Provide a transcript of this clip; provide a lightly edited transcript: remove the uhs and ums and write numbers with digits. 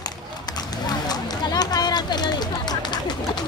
Ya le va a caer al periodista.